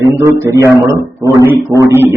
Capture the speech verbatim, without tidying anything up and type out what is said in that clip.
தெரிந்தோ தெரியாமலோ கோழி கோடி.